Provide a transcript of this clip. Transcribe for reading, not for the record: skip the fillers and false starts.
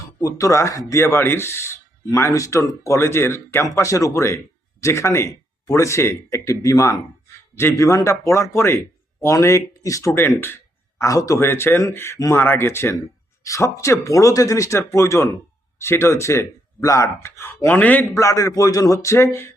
Uttara দিয়াবাড়ির milestone কলেজের ক্যাম্পাসের উপরে যেখানে পড়েছে একটি বিমান, যে বিমানটা পড়ার পরে অনেক স্টুডেন্ট আহত হয়েছেন, মারা গেছেন। সবচেয়ে বড় যে জিনিসটার প্রয়োজন সেটা হচ্ছে ব্লাড। অনেক ব্লাডের প্রয়োজন হচ্ছে।